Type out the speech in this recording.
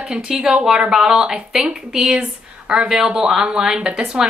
Contigo water bottle. I think these are available online, but this one